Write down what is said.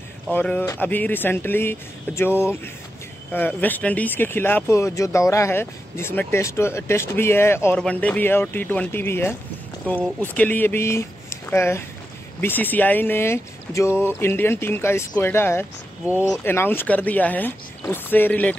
और अभी रिसेंटली जो वेस्ट इंडीज़ के खिलाफ जो दौरा है, जिसमें टेस्ट भी है और वनडे भी है और T20 भी है, तो उसके लिए भी BCCI ने जो इंडियन टीम का स्क्वाड है वो अनाउंस कर दिया है। उससे रिलेटेड।